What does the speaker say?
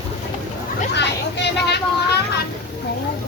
โอเคไหมคะ5,000